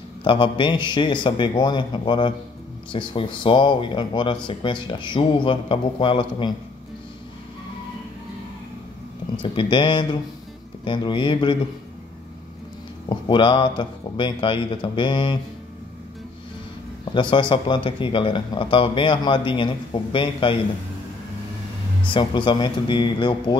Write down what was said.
Tava bem cheia essa begônia, agora não sei se foi o sol e agora a sequência da chuva, acabou com ela também. Temos epidendro, epidendro híbrido, purpurata, ficou bem caída também. Olha só essa planta aqui, galera. Ela tava bem armadinha, né? Ficou bem caída. Esse é um cruzamento de Leopoldo.